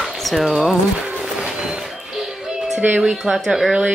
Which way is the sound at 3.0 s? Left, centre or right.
Centre.